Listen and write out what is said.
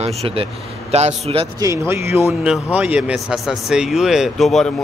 شده، در صورتی که اینها یونهای مس هستن. Cu دوباره.